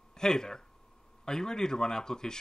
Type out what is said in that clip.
Hey there. Are you ready to run application